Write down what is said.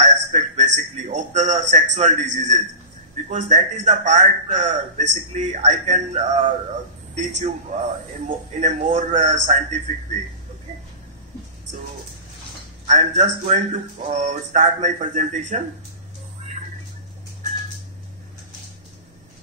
Aspect basically of the sexual diseases, because that is the part basically I can teach you in a more scientific way. Okay, so I am just going to start my presentation.